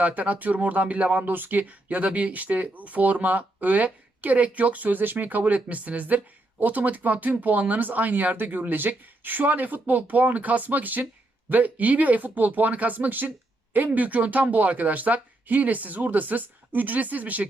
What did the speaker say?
Zaten atıyorum oradan bir Lewandowski ya da bir işte forma, öğe gerek yok. Sözleşmeyi kabul etmişsinizdir. Otomatikman tüm puanlarınız aynı yerde görülecek. Şu an eFootball puanı kasmak için ve iyi bir eFootball puanı kasmak için en büyük yöntem bu arkadaşlar. Hilesiz, hurdasız, ücretsiz bir şekilde.